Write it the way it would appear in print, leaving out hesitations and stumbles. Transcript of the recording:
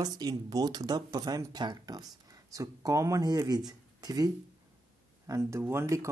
In both the prime factors. So common here is 3, and the only